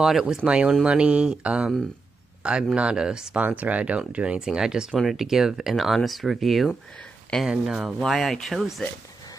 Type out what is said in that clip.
Bought it with my own money. I'm not a sponsor. I don't do anything. I just wanted to give an honest review and why I chose it.